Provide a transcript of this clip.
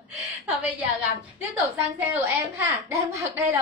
Thôi bây giờ là tiếp tục sang sale của em ha. Đang mặc đây là.